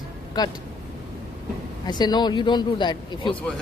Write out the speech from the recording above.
Cut. I say, no, you don't do that. If you.